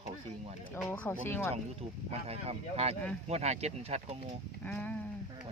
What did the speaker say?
เขาสี่งวดแล้ว โอ้เขาสี่งวด ช่อง YouTube มาถ่ายทำงวด57มันชัดกว่าหมู่ อืม